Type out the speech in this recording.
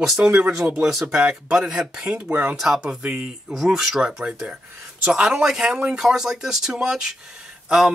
Was still in the original blister pack, but it had paint wear on top of the roof stripe right there. So I don't like handling cars like this too much.